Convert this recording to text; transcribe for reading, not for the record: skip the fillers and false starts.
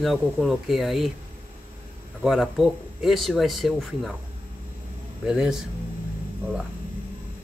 Final que eu coloquei aí agora há pouco, esse vai ser o final. Beleza? Olha lá.